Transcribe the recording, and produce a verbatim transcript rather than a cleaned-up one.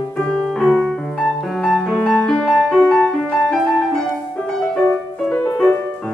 (no speech)